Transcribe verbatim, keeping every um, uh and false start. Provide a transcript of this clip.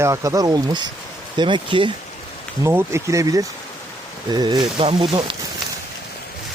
Kadar olmuş. Demek ki nohut ekilebilir. Ee, ben bunu